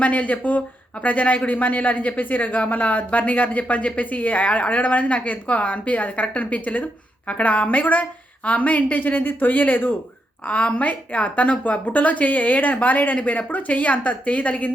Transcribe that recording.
Emmanuel చెప్పు, ప్రజానాయకుడు Emmanuel అని చెప్పేసి మళ్ళీ భరణి గారిని చెప్పని చెప్పేసి అడగడం అనేది నాకు ఎందుకో అది కరెక్ట్ అనిపించలేదు. అక్కడ ఆ అమ్మాయి కూడా, ఆ అమ్మాయి ఇంటెన్షన్ ఏంది, తొయ్యలేదు. ఆ అమ్మాయి తను బుట్టలో చెయ్యి వేయడానికి బాలేయడానికి పోయినప్పుడు చెయ్యి అంత చెయ్యి తగిలింది.